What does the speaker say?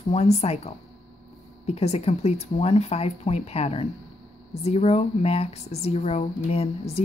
One cycle because it completes 1 5-point pattern. 0, max, 0, min,